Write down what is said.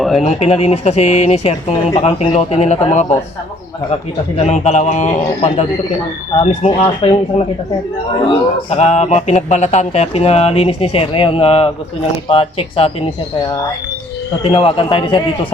Eh, nung pinalinis kasi ni sir itong bakanting lote nila itong mga boss, nakakita sila ng dalawang pandaw dito. Mismong ahas pa yung isang nakita, sir. Saka mga pinagbalatan, kaya pinalinis ni sir. Ngayon, gusto niyang ipa-check sa atin ni sir. Kaya so, tinawagan tayo ni sir dito sa